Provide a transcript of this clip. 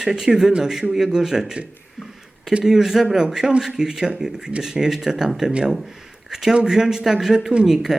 Trzeci wynosił jego rzeczy. Kiedy już zebrał książki, chciał, widocznie jeszcze tamte miał, chciał wziąć także tunikę.